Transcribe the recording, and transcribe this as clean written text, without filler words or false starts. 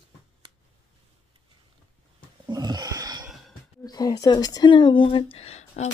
Okay, so it's 10:01.